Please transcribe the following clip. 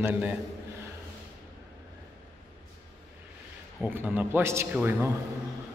Окна на пластиковые, но